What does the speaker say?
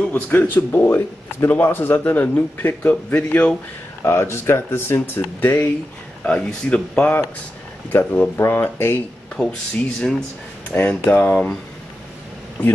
What's good? It's your boy. It's been a while since I've done a new pickup video. Just got this in today. You see the box. You got the LeBron 8 postseasons, and you